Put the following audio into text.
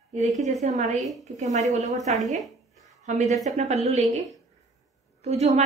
ये देखिए जैसे हमारा ये, क्योंकि हमारी ऑल ओवर साड़ी है, हम इधर से अपना पल्लू लेंगे तो जो हमारा।